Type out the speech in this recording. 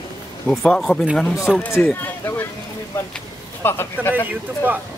Bu fak khopin kan hung suok chi.